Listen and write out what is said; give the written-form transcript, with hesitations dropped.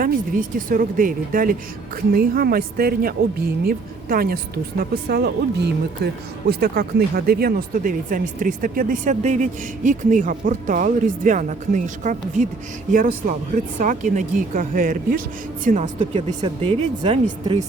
Замість 249. Далі книга «Майстерня обіймів». Таня Стус написала «Обіймики». Ось така книга 99 замість 359. І книга «Портал», різдвяна книжка від Ярослав Грицак і Надійка Гербіш. Ціна 159 замість 300.